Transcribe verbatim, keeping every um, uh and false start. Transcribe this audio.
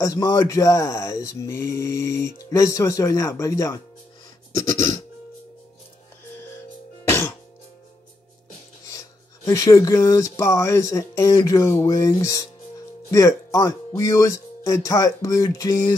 As much as me. Let's to a story now. Break it down. The sugar spies and angel wings. They're on wheels and tight blue jeans.